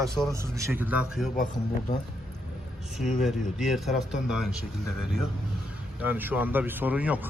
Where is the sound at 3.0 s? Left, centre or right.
Centre.